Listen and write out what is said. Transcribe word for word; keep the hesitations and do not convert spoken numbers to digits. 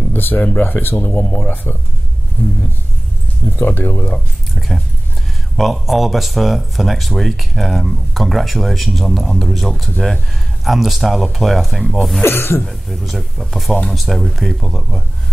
The same breath, it's only one more effort. Mm. You've got to deal with that. Okay. Well, all the best for, for next week. Um, congratulations on the, on the result today and the style of play. I think more than anything, there was a, a performance there with people that were.